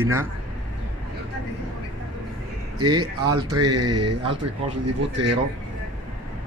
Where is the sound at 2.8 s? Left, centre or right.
Centre.